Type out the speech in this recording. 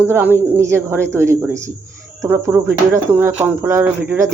বন্ধুরা, আমি নিজে ঘরে তৈরি করেছি। তোমরা পুরো ভিডিওটা, তোমরা কর্নফ্লাওয়ারের ভিডিওটা।